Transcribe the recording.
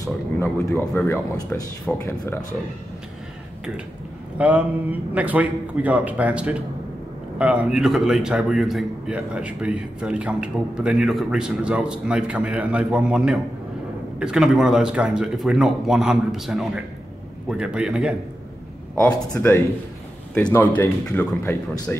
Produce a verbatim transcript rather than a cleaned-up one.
So, you know, we'll do our very utmost best for Ken for that. So good. Um, next week we go up to Banstead. Um, you look at the league table, you think, yeah, that should be fairly comfortable. But then you look at recent results, and they've come here and they've won one nil. It's gonna be one of those games that if we're not one hundred percent on it, we'll get beaten again. After today, there's no game you can look on paper and say,